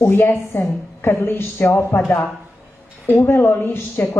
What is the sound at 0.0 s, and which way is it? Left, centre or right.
Speech, left.